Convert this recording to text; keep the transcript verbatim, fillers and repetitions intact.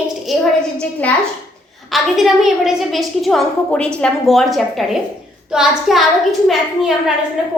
Next এভারেজের যে class, আগের দিন আমি এভারেজে বেশ কিছু অঙ্ক করিয়েছিলাম গড় চ্যাপ্টারে, তো আজকে আরও কিছু ম্যাথ নিয়ে আমরা আলোচনা।